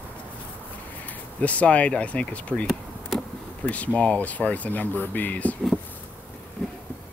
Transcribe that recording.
This side I think is pretty small as far as the number of bees.